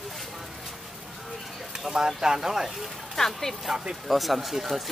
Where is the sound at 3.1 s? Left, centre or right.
Centre.